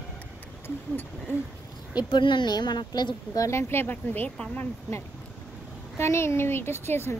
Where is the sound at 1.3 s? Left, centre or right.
Left.